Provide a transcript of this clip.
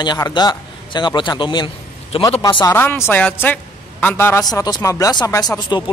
Hanya harga saya nggak perlu cantumin. Cuma tuh pasaran saya cek antara 115 sampai 120